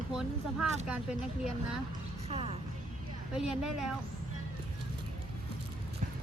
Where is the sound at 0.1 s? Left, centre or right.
Centre.